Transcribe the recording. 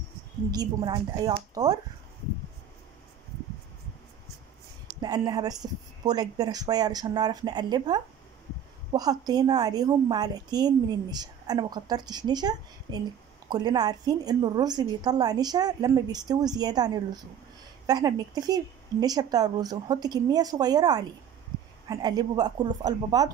نجيبه من عند اي عطار، لأنها بس في بولة كبيرة شوية علشان نعرف نقلبها. وحطينا عليهم معلقتين من النشا. أنا ما كترتش نشا لأن كلنا عارفين ان الرز بيطلع نشا لما بيستوي زيادة عن اللزوم، فإحنا بنكتفي بالنشا بتاع الرز ونحط كمية صغيرة عليه. هنقلبه بقى كله في قلب بعضه.